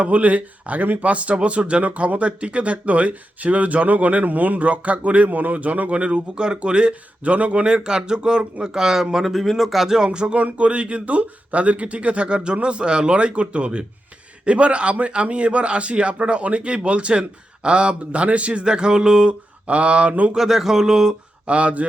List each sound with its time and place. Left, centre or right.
0.0 s a man's voice: right; by 10.1 s centre
10.1 s a man's voice: right
20.3 s speech: centre
21.4 s speech: right